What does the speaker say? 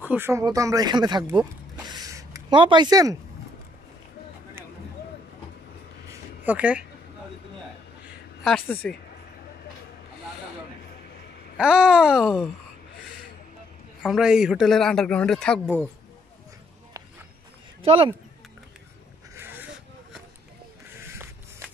খুব সম্ভবত আমরা এখানে থাকবো। মা পাইছেন? ওকে, আসতেছি। ও, আমরা এই হোটেলের আন্ডারগ্রাউন্ডে থাকবো। চলেন।